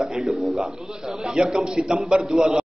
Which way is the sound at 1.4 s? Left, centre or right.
Right.